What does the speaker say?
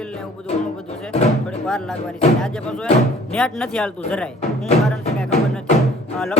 ને એવું બધું ઘણું બધું છે, થોડીક વાર લાગવાની છે. આજે પાછું નેટ નથી હાલતું જરાય, શું કારણ છે કાંઈ ખબર નથી.